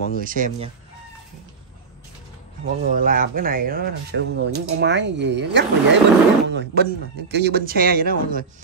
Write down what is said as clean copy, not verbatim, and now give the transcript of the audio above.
Mọi người xem nha. Mọi người làm cái này nó thật sự mọi người, những con máy gì rất là dễ binh nha mọi người, binh mà kiểu như binh xe vậy đó mọi người.